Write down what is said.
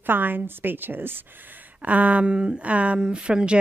Fine speeches from